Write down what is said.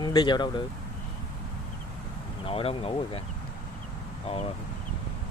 Đi vào đâu được. Nội đâu ngủ rồi kìa. Ồ.